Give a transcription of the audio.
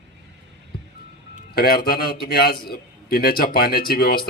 खऱ्या अर्थानं तुम्ही आज पिण्याच्या पाण्याची व्यवस्था.